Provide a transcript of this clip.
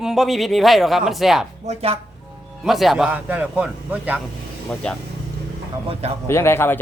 บ่มีพิษมีภัยหรอกครับ มันแซ่บ บ่จัก มันแซ่บบ่ แต่ละคนบ่จัก บ่จัก เขาบ่จัก เป็นจังไดครับอาจารย์